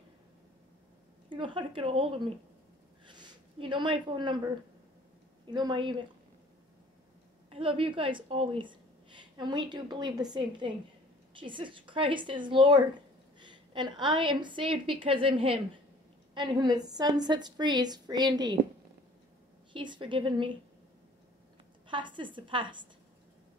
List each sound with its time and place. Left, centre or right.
1.3 s a woman's voice: right
3.1 s a sound: centre
5.5 s a woman's voice: centre
7.4 s a woman's voice: right
19.7 s a woman's voice: centre
21.8 s a woman's voice: centre